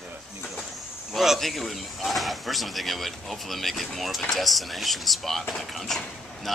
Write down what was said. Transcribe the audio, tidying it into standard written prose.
The new building? Well, I think it would. I personally think it would hopefully make it more of a destination spot in the country. Not